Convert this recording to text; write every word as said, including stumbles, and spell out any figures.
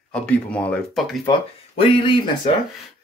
I'll beep them all out. Fuckity fuck. Why do you leave, Nessa?